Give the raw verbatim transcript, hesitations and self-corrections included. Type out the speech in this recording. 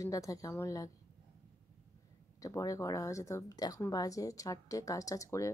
থাকে কেমন লাগে, এটা পরে করা হয়েছে। তো এখন বাজে চারটে, কাজ টাজ করে।